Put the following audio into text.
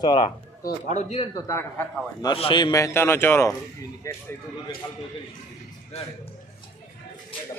Chaura. Narsinh મહેતાનો ચોરો.